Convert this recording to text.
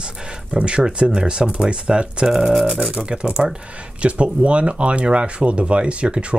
But I'm sure it's in there someplace that, there we go, get them apart. Just put one on your actual device, your control.